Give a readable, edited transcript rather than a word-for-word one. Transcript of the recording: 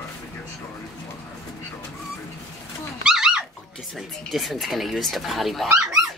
Oh, this one's going to use the potty box.